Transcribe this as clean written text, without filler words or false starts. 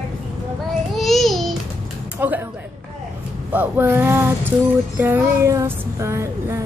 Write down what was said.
Okay. What would I do with dirty spotlight?